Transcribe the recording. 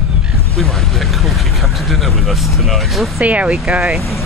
We might let Corky come to dinner with us tonight. We'll see how we go.